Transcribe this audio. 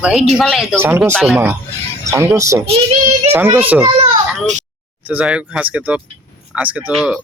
স্নান করছো মা? স্নান করছো? স্নান করছো? তো যাই হোক, আজকে তো।